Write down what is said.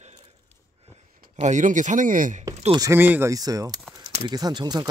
아, 이런 게 산행에 또 재미가 있어요. 이렇게 산 정상까지.